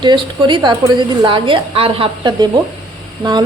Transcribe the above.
Test করি, তারপরে যদি লাগে আর হাফটা দেবো, না।